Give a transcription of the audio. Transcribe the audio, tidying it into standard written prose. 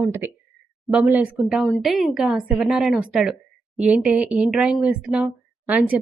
ఉంటుంది. బొమ్మలు వేసుకుంటా ఉంటే ఇంకా శివనారాయణ వస్తాడు. ఏంటే ఏం డ్రాయింగ్ వేస్తున్నావు అని చెప్పి.